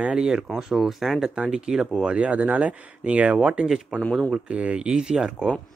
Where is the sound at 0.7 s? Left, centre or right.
Centre.